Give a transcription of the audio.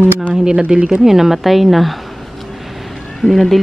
Mga hindi nadiligan yun, namatay na. Hindi.